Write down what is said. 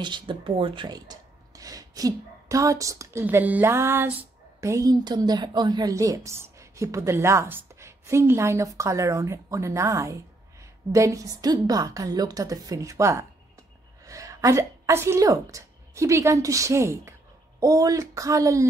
The portrait. He touched the last paint on her lips. He put the last thin line of color on an eye. Then he stood back and looked at the finished work. And as he looked, he began to shake. All color.